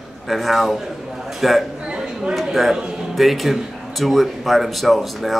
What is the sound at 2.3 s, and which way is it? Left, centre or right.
A man's voice, centre.